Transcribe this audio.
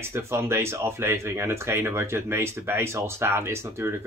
Van deze aflevering en hetgene wat je het meeste bij zal staan is natuurlijk